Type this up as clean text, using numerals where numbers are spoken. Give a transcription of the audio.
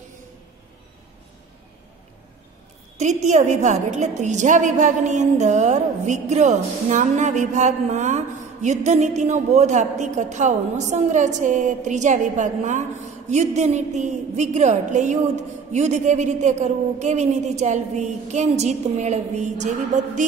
તૃતીય વિભાગ એટલે ત્રીજા વિભાગની અંદર વિગ્રહ નામના વિભાગમાં યુદ્ધ નીતિનો બોધ આપતી કથાઓનો સંગ્રહ છે. ત્રીજા વિભાગમાં યુદ્ધ નીતિ, વિગ્રહ એટલે યુદ્ધ, યુદ્ધ કેવી રીતે કરવું, કેવી નીતિ ચાલવી, કેમ જીત મેળવવી જેવી બધી.